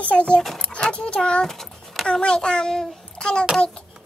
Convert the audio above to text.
Show you how to draw, kind of like.